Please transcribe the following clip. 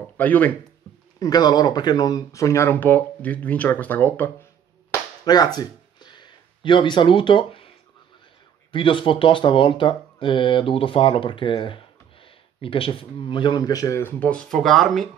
La Juve in casa loro, perché non sognare un po' di vincere questa coppa? Ragazzi, io vi saluto. Video sfottò stavolta, ho dovuto farlo perché mi piace, ogni tanto mi piace un po' sfogarmi.